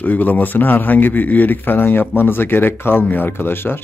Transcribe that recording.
Uygulamasını herhangi bir üyelik falan yapmanıza gerek kalmıyor arkadaşlar.